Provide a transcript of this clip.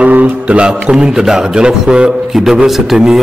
De la commune de Dahra Djoloff qui devait se tenir.